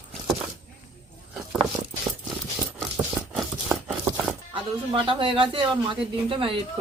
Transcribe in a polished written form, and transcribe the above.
আদা রসুন বাটা হয়ে গেছে, এবার মাছের ডিমটা ম্যারিনেট।